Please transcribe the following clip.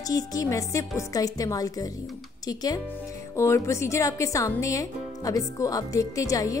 चीज़ की, मैं सिर्फ उसका इस्तेमाल कर रही हूँ, ठीक है। और प्रोसीजर आपके सामने है, अब इसको आप देखते जाइए।